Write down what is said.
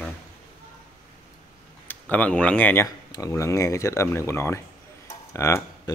Các bạn cùng lắng nghe nhé, các bạn cùng lắng nghe cái chất âm này của nó này. Đó.